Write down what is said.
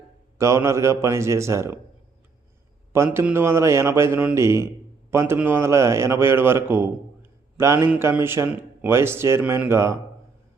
గవర్నర్గా పనిచేశారు. 1985 నుండి 1987 వరకు planning commission vice చైర్మన్గా.